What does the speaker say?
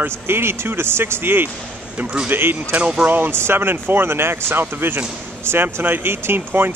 82-68, improved to 8-10 overall and 7-4 in the NAC South Division. Sam tonight, 18 points.